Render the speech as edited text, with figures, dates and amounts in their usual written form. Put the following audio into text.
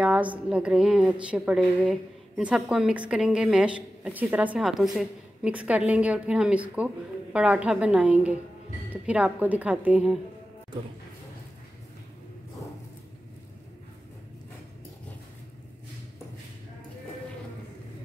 प्याज लग रहे हैं अच्छे पड़े हुए। इन सबको हम मिक्स करेंगे, मैश अच्छी तरह से हाथों से मिक्स कर लेंगे और फिर हम इसको पराठा बनाएंगे। तो फिर आपको दिखाते हैं। करो।